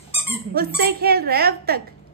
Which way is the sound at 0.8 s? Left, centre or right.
Right.